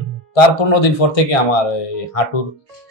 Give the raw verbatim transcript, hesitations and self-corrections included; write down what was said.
তার পনেরো দিন পর থেকে আমার এই হাঁটুর।